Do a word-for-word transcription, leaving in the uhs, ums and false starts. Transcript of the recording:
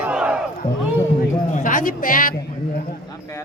ตอนนี้ก็ถือว่า สามสิบแปด แข่งเรือนะ สามแปด